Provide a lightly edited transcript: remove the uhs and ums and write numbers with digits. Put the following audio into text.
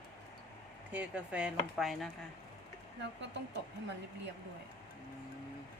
เทกาแฟลงไปนะคะ แล้วก็ต้องตบให้มันเรียบๆด้วย อืม